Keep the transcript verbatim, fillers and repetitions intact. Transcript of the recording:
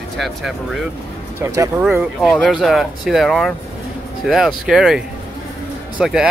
Tap taparoo. Tap taparoo. Oh, there's a, see that arm? See, that was scary. It's like the